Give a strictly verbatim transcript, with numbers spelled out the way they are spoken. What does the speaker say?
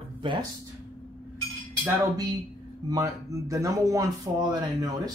Best. That'll be my the number one flaw that I noticed.